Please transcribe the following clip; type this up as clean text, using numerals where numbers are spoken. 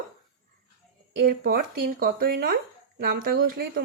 এরপর 3 কতই নয়, নামতা ঘষলেই।